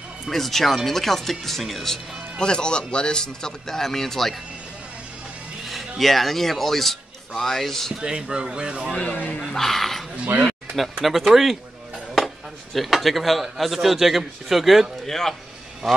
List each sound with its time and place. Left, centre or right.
0.3 s speech: centre
2.4 s speech: left
5.7 s speech: centre
7.9 s speech: centre
9.1 s speech: left
9.5 s speech: centre
12.2 s a sound: centre
12.7 s speech: centre
15.0 s speech: centre